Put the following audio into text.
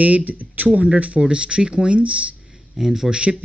Paid 200 for these three coins, and for shipping.